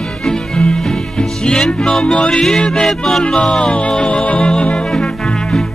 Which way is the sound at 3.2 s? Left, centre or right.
Centre.